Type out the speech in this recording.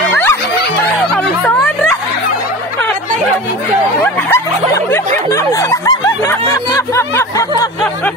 Ang sobra!